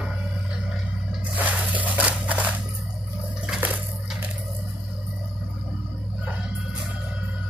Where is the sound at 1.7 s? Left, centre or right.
Right.